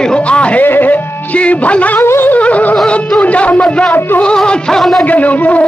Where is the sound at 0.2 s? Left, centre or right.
Left.